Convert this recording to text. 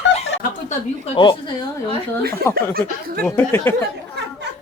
갖고 있다 미국 갈 때 쓰세요, 용돈. 뭐예요?